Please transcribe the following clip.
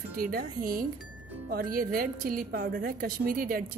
टीडा, हींग और ये red chilli powder है, कश्मीरी रेड।